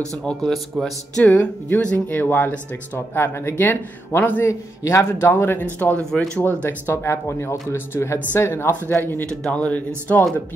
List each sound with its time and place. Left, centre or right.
0.2 s speech: centre
1.2 s a man's voice: left
5.9 s speech: centre
6.4 s a man's voice: left
9.2 s speech: centre